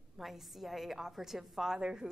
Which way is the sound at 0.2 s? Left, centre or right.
Centre.